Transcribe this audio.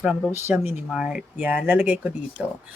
From Rosia Mini Mart. Yan, lalagay ko dito.